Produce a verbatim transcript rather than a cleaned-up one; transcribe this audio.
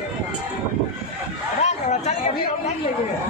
चल अभी।